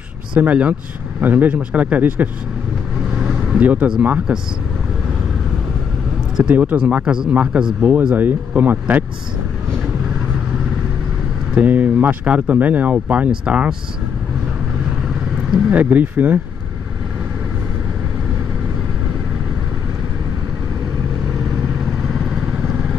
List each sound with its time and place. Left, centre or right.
0.4 s speech: centre
3.5 s speech: centre
6.5 s speech: centre
11.5 s speech: centre
15.5 s speech: centre